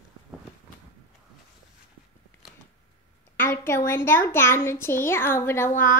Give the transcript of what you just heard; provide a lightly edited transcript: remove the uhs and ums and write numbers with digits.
Out the window, down the tree, over the wall.